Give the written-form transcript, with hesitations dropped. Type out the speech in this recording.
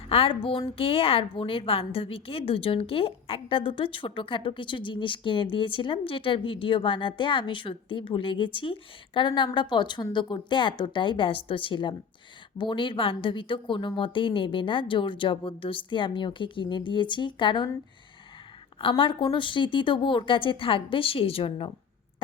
আর বোনকে আর বোনের বান্ধবীকে দুজনকে একটা দুটো ছোটোখাটো কিছু জিনিস কিনে দিয়েছিলাম, যেটার ভিডিও বানাতে আমি সত্যিই ভুলে গেছি, কারণ আমরা পছন্দ করতে এতটাই ব্যস্ত ছিলাম। বোনের বান্ধবী তো কোনো মতেই নেবে না, জোর জবরদস্তি আমি ওকে কিনে দিয়েছি, কারণ আমার কোনো স্মৃতি তবু ওর কাছে থাকবে সেই জন্য।